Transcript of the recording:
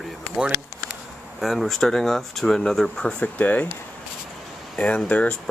In the morning, and we're starting off to another perfect day. And there's